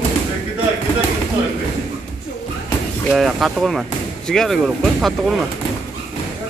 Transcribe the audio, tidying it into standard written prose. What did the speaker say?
Кидай, кидай, кидай. Ya, qattiq urma. Jigariga urib qo'y, qattiq urma.